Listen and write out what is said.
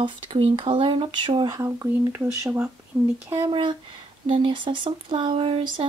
Soft green color, not sure how green it will show up in the camera. And then I just have some flowers.